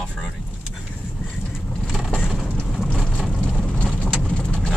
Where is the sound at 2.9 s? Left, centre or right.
Centre.